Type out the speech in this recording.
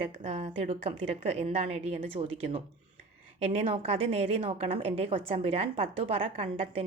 തിടുക്കം, തിരക്ക് എന്താണെടി എന്ന് ചോദിക്കുന്നു. എന്നെ നോക്കാതെ നേരെ നോക്കണം എന്റെ കൊച്ചമ്പുരാൻ, പത്തുപറ.